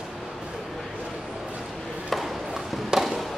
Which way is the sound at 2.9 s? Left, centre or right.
Centre.